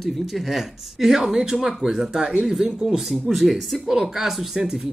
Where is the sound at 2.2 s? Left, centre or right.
Right.